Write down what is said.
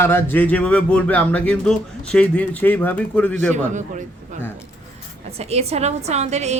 তারা যে যেভাবে বলবে আমরা কিন্তু সেই দিন সেইভাবেই করে দিতে পারবো। সেভাবে করে দিতে পারবো। হ্যাঁ। আচ্ছা, এছাড়া হচ্ছে আমাদের এই